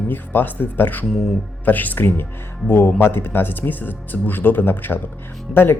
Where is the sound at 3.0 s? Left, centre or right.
Left.